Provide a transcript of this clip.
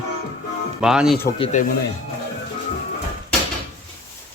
많이 졌기 때문에.